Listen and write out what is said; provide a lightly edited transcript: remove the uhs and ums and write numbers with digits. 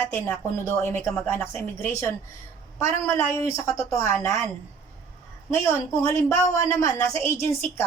Natin na kuno daw ay may kamag-anak sa immigration, parang malayo yun sa katotohanan. Ngayon, kung halimbawa naman nasa agency ka,